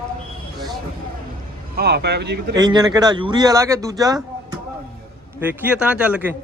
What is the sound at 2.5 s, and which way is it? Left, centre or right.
A man's voice, centre.